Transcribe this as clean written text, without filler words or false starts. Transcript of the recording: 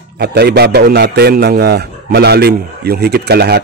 At ibabaon natin ng malalim yung higit kalahati.